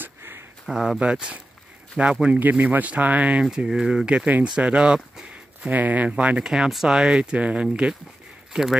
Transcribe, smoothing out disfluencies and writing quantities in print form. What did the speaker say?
But that wouldn't give me much time to get things set up and find a campsite and get ready.